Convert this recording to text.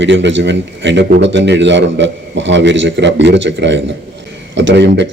Medium regiment, അതിന്റെ കൂടെ തന്നെ എഴുതാറുണ്ട് മഹാവീരചക്ര, വീരചക്ര എന്ന്. അത്രയും.